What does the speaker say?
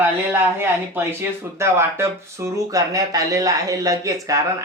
आलेला आहे आणि पैसे सुद्धा वाटप सुरू करण्यात आलेला आहे लगेच, कारण.